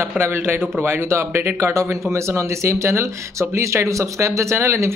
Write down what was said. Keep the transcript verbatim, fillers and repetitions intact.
After I will try to provide you the updated cutoff information on the same channel. So please try to subscribe the channel, and if